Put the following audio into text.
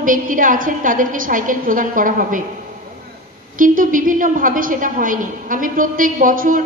ব্যক্তিরা আছেন তাদেরকে সাইকেল প্রদান করা হবে, কিন্তু বিভিন্নভাবে সেটা হয়নি। আমি প্রত্যেক বছর।